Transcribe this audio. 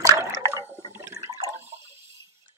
(no speech)